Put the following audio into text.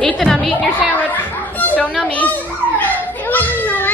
Ethan, I'm eating your sandwich. It's so nummy.